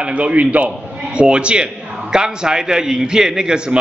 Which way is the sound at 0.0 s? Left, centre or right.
Right.